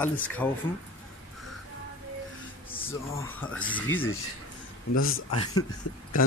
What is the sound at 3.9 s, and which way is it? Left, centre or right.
Speech, left.